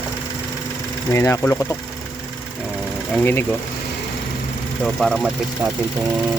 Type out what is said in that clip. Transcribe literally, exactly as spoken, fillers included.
May nakulukutok. Uh, ang nginig oh. So para matest natin tong.